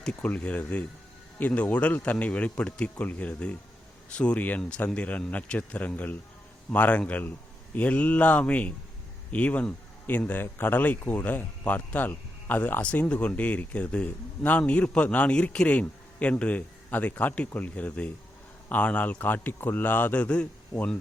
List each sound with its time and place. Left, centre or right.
0.0 s speech: centre